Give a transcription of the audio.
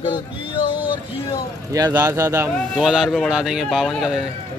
यार ज़्यादा से ज़्यादा हम 2000 रुपये बढ़ा देंगे, 52 का दे दें।